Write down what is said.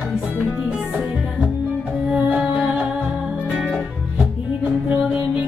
Triste quise cantar y dentro de mi